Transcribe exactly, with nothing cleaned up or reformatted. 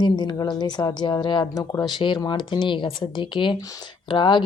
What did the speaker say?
ಮುಂದಿನ ದಿನಗಳಲ್ಲಿ ಸಾಧ್ಯ ಆದರೆ ಅದನ್ನು ಕೂಡ ಶೇರ್ ಮಾಡ್ತೀನಿ. ಈಗ ಸದ್ಯಕ್ಕೆ ರಾಗಿ.